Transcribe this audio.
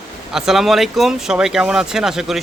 আসসালামু আলাইকুম, সবাই কেমন আছেন? আশা করি।